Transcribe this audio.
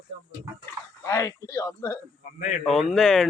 1.